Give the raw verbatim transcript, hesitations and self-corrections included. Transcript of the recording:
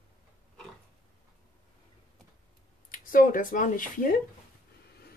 So, das war nicht viel.